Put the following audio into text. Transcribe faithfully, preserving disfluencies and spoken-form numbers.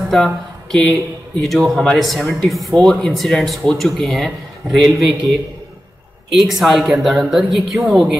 सकता कि ये जो हमारे चौहत्तर इंसिडेंट्स हो चुके हैं रेलवे के एक साल के अंदर अंदर, ये क्यों हो गए?